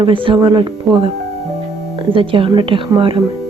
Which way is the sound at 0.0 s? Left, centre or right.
Right.